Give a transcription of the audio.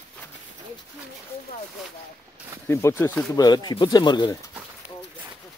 Nechci uvazovat. Tím po cestě to bude lepší. Pojď sem, Morgane.